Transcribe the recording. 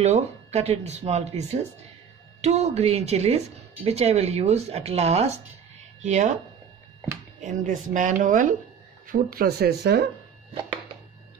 Clove cut into small pieces, 2 green chilies which I will use at last here in this manual food processor.